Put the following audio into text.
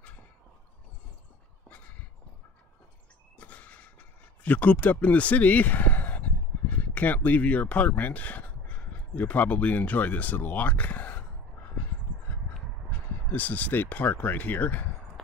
If you're cooped up in the city, can't leave your apartment, you'll probably enjoy this little walk. This is State Park right here.